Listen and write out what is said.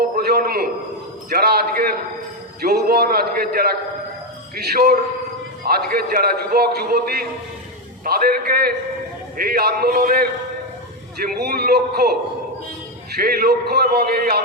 প্রজন্ম যারা আজকের যৌবন, আজকের যারা কিশোর, আজকের যারা যুবক যুবতী, তাদেরকে এই আন্দোলনের যে মূল লক্ষ্য, সেই লক্ষ্য এবং এই।